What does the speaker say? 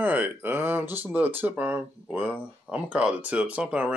All right, just another tip. Well, I'm gonna call it a tip. Something I ran.